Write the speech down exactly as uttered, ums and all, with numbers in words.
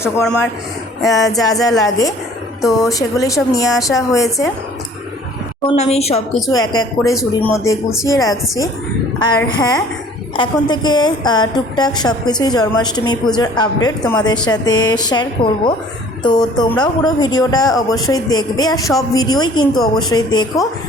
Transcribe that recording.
দশকর্মার যা যা লাগে, তো সেগুলি সব নিয়ে আসা হয়েছে। এখন আমি সব কিছু এক এক করে ঝুড়ির মধ্যে গুছিয়ে রাখছি। আর হ্যাঁ, এখন থেকে টুকটাক সব কিছুই জন্মাষ্টমী পুজোর আপডেট তোমাদের সাথে শেয়ার করব, তো তোমরাও পুরো ভিডিওটা অবশ্যই দেখবে আর সব ভিডিওই কিন্তু অবশ্যই দেখো।